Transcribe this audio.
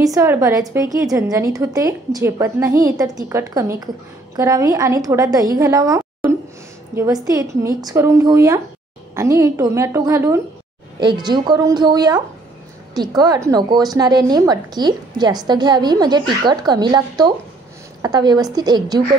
मिसळ बऱ्याचपैकी झणझणीत होते, झेपत नाही तर तिखट कमी करावी आणि थोडा दही घालावा. व्यवस्थित मिक्स करून घेऊया आणि टोमॅटो घालून एकजीव करून घेऊया. तिखट नको असणाऱ्यांनी मटकी जास्त घ्यावी, म्हणजे तिखट कमी लागतो. आता व्यवस्थित एकजीव करून.